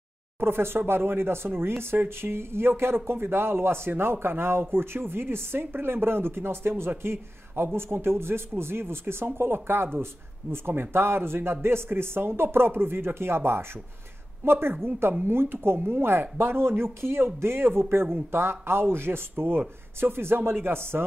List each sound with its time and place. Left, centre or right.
0.4 s speech: right